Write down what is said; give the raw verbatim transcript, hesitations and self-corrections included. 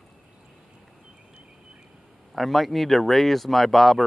I might need to raise my bobber.